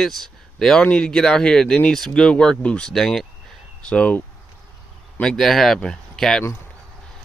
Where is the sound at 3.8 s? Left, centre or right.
Centre.